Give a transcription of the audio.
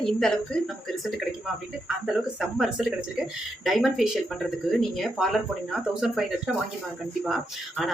இந்த அளவுக்கு நமக்கு ரிசல்ட் கிடைக்குமா அப்படின்ட்டு. அந்த அளவுக்கு செம்ம ரிசல்ட் கிடைச்சிருக்கு. டைமண்ட் ஃபேஷியல் பண்ணுறதுக்கு நீங்கள் பார்லர் போனீங்கன்னா 1500 வாங்கிடுவாங்க கண்டிப்பாக. ஆனால்